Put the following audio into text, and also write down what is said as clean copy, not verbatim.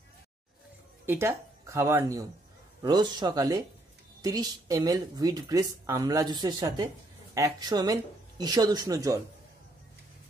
এটা খাবার নিয়ম। রোজ সকালে 30 ml wheat grass আমলা জুসের সাথে 100 ml ঈষদুষ্ণ জল।